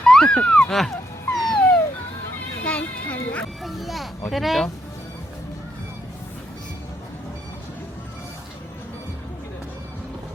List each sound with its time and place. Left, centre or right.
0.0 s a sound: centre
1.3 s dog: centre
2.6 s music: centre
3.6 s a child's voice: centre